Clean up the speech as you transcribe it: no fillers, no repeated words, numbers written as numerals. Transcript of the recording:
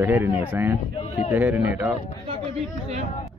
Your head in there, Sam. Keep your head in there, dog.